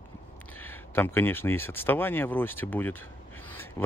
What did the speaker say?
Там, конечно, есть отставание в росте будет. В